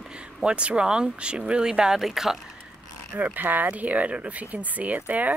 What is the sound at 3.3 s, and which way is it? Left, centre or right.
Speech, right.